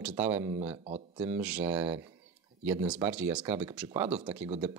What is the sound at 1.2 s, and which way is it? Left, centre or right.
Speech, centre.